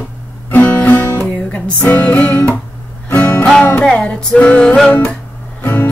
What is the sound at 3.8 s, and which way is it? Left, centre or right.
Music, centre.